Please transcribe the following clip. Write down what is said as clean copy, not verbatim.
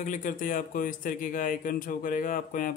Click करते ही आपको इस तरीके का आइकन शो करेगा। आपको यहाँ।